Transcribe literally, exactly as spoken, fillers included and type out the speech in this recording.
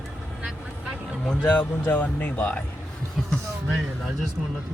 મૂંઝાવા બુંજાવા નહીં ભાઈ. નહીં, લાર્જેસ્ટ મોલ નથી.